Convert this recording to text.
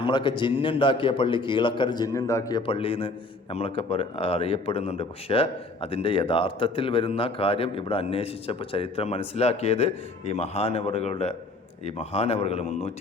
നമ്മളൊക്കെ ജിന്നുണ്ടാക്കിയ പള്ളി, കീളക്കര ജിന്നുണ്ടാക്കിയ പള്ളിയെന്ന് നമ്മളൊക്കെ അറിയപ്പെടുന്നുണ്ട്. പക്ഷേ അതിന്റെ യഥാർത്ഥത്തിൽ വരുന്ന കാര്യം ഇവിടെ അന്വേഷിച്ചപ്പോൾ ചരിത്രം മനസ്സിലാക്കിയത് ഈ മഹാനവറുകൾ 300.